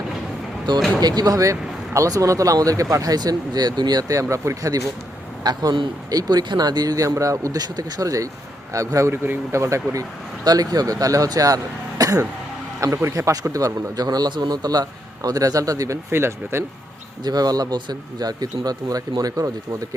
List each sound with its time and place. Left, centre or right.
0.7 s speech: right
1.0 s speech: right
1.4 s a man's voice: right
4.1 s speech: right
5.4 s a man's voice: right
12.8 s a man's voice: right
16.1 s speech: right
17.2 s speech: right